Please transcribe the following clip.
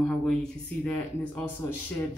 How well you can see that. And there's also a shed.